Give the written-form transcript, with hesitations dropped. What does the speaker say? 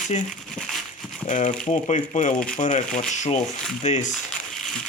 По PayPal переклад йшов десь.